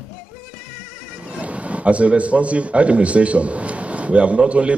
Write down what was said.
As a responsive administration, we have not only